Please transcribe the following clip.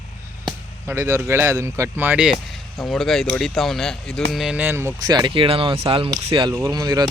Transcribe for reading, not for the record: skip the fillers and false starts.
ನೋಡಿದವ್ರುಗಳೇ, ಅದನ್ನು ಕಟ್ ಮಾಡಿ ನಮ್ಮ ಹುಡುಗ ಇದು ಹೊಡಿತಾವನೆ. ಇದನ್ನೇನೇನು ಮುಗಿಸಿ, ಅಡಿಕೆ ಗಿಡನ ಒಂದು ಸಾಲು ಮುಗಿಸಿ, ಅಲ್ಲಿ ಊರ ಮುಂದಿರೋದು.